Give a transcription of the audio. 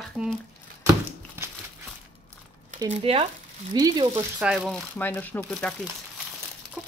In der Videobeschreibung, meine Schnuckeduckis. Guck.